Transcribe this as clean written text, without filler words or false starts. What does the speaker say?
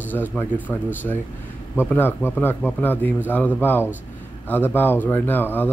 As my good friend would say. Come up and out, come up and out, come up and out, demons, out of the bowels. Out of the bowels right now, out of